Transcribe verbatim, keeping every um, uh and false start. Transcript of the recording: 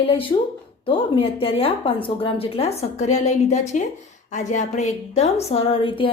લઈશું. તો મેં અત્યારે આ પાંચસો ગ્રામ જેટલા સક્કરિયા લઈ લીધા છે. આજે આપણે એકદમ સરળ રીતે.